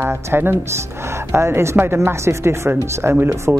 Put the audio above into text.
Our tenants, and it's made a massive difference, and we look forward